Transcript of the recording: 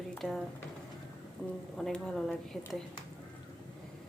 অনেক ভালো লাগে খেতে।